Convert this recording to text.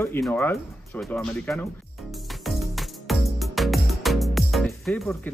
Y nogal, sobre todo americano. Empecé porque